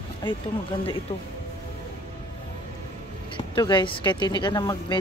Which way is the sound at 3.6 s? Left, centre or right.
Centre.